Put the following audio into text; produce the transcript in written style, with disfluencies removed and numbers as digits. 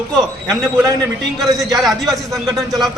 લોકો એમને બોલાવીને મિટિંગ કરે છે, જ્યારે આદિવાસી સંગઠન ચલાવતા.